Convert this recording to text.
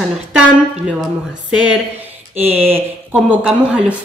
No están y lo vamos a hacer. Convocamos a los